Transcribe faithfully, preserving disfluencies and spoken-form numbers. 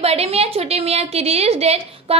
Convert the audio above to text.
बड़े मियाँ छोटे मियाँ की रिलीज डेट।